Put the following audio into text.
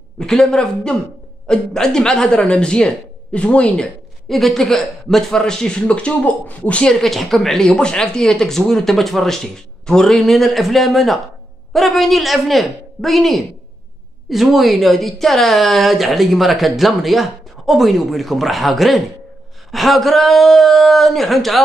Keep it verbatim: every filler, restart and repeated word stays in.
الكلام راه في الدم، عندي مع الهضرة أنا مزيان زوينة. إيه قالت لك ما تفرجتيش في المكتوب وسير كتحكم عليه، واش عرفتي هاتاك زوين وانت ما تفرجتيش؟ توريني أنا الأفلام، أنا راه باينين الأفلام باينين زوينة هادي. ترى هاد علي ما راه كتظلمني ياه، وبيني وبينكم راه حاقراني حاقراني حيت.